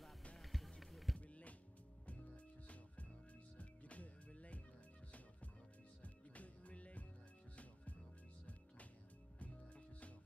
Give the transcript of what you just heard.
You couldn't relate. You couldn't relate. You couldn't relate.